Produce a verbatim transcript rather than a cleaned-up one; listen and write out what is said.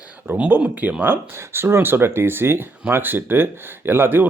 ரொம்ப முக்கியமாக ஸ்டூடெண்ட்ஸோட DC, mark sheet எல்லாத்தையும்.